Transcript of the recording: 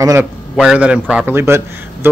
I'm going to wire that in properly, but